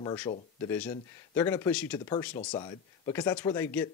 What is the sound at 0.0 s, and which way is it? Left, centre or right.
Speech, centre.